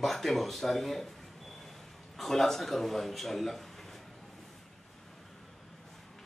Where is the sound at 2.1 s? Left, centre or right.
Centre.